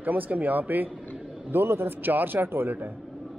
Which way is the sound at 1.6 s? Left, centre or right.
Right.